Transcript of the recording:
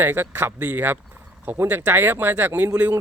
ในก็ขับดีครับ ขอบคุณจากใจครับมาจากมีนบุรีกรุง